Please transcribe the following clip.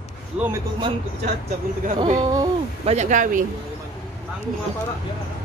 Belum itu man, untuk caca pun tegawe. Oh, banyak gawe. Tanggung apa, Kak?